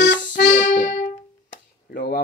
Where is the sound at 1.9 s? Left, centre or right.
Left.